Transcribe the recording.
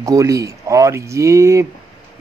गोली। और ये।